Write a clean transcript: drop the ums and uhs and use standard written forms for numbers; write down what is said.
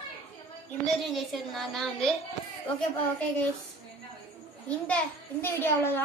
இந்த ஜெயிச்சதுனா தான் வந்து. ஓகே கைஸ், இந்த வீடியோ அவ்வளோதான்.